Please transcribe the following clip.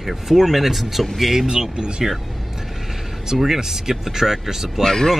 Here, 4 minutes until Gabe's opens here. So we're gonna skip the Tractor Supply. We're only